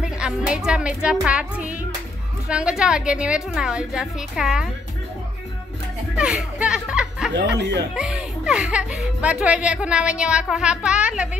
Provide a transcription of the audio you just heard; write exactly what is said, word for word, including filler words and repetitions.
A major major party. Tunangoja wageni wetu na hawajafika. They are all here. But wenye, kuna wenye wako hapa. Let me.